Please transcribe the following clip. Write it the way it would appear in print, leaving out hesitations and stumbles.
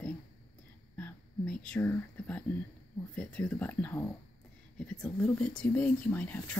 Thing. Make sure the button will fit through the buttonhole. If it's a little bit too big, you might have trouble.